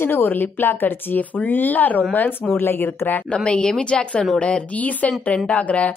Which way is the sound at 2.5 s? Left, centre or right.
Left.